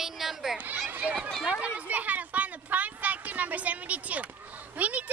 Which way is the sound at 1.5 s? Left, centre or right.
Right.